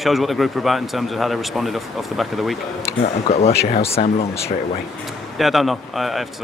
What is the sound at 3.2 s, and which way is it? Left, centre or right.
Speech, left.